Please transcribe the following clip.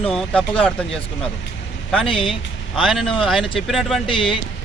తప్పుగా అర్థం చేసుకున్నారు. కానీ ఆయన చెప్పినటువంటి